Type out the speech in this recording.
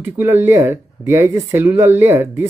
Cuticular layer, there is a cellular layer. This